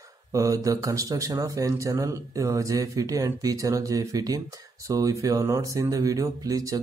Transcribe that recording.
The construction of N channel JFET and P channel JFET. So if you have not seen the video, please check.